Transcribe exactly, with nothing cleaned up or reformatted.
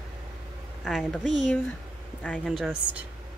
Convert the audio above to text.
I believe I can just